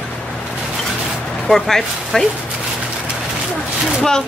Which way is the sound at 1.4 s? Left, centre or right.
Centre.